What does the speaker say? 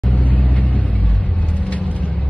(no speech)